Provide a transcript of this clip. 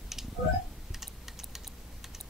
Right.